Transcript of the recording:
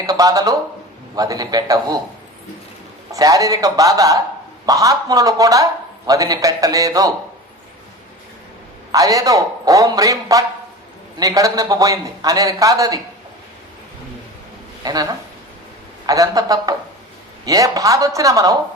బాధలు వదిలిపెట్టవు. శారీరక బాధ మహాత్ములు కూడా వదిలిపెట్టలేదు. అదేదో ఓం హ్రీం పట్ నీ కడుపు నొప్పి పోయింది అనేది కాదది. ఏనా? అదంతా తప్పు. ఏ బాధ వచ్చినా మనం